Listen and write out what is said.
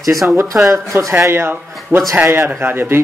झीसं व थ्व छाय् याः, व छाय् याः धकाः धयागु